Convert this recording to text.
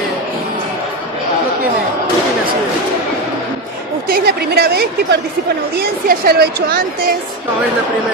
Y no tiene así derecho. ¿Usted es la primera vez que participa en audiencia? ¿Ya lo ha hecho antes? No, es la primera.